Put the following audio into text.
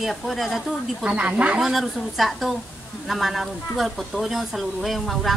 Apo dah tu di foto-fotonyo nan rusak-rusak tu. Nan ma nan runtuah fotonyo saluruah rumah urang.